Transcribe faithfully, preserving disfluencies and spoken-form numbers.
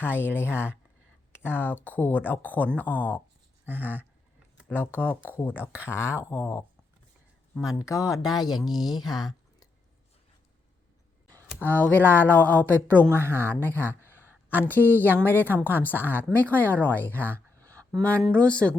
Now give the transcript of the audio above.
ข่เลยค่ะ ขูดเอาขนออกนะคะ แล้วก็ขูดเอาขาออก มันก็ได้อย่างนี้ค่ะ เเวลาเราเอาไปปรุงอาหารนะคะ อันที่ยังไม่ได้ทำความสะอาดไม่ค่อยอร่อยค่ะ มันรู้สึก